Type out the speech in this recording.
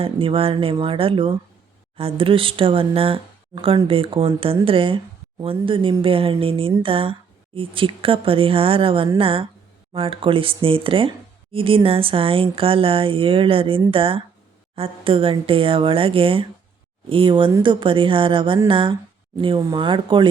ನಿವಾರಣೆ ಮಾಡಲು ಅದೃಷ್ಟವನ್ನು ಅಂದ್ಕೊಳ್ಬೇಕು ಅಂತಂದರೆ ಒಂದು ನಿಂಬೆಹಣ್ಣಿನಿಂದ ಈ ಚಿಕ್ಕ ಪರಿಹಾರವನ್ನು ಮಾಡ್ಕೊಳ್ಳಿ ಸ್ನೇಹಿತರೆ. ಈ ದಿನ ಸಾಯಂಕಾಲ 7ರಿಂದ 10 ಗಂಟೆಯ ಒಳಗೆ ಈ ಒಂದು ಪರಿಹಾರವನ್ನು ನೀವು ಮಾಡ್ಕೊಳ್ಳಿ.